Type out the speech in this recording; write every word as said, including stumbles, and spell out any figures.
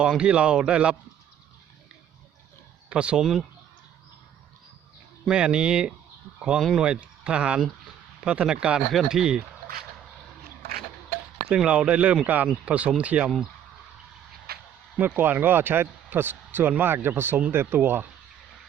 องที่เราได้รับ ผสม แม่นี้ของหน่วยทหารพัฒนาการเคลื่อนที่ ซึ่งเราได้เริ่มการผสมเทียม เมื่อก่อนก็ใช้ส่วนมากจะผสมแต่ตัว